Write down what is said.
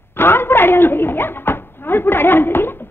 ஆள் கூட அடையாளம் தெரியலையா? ஆள் கூட அடையாளம் தெரியல.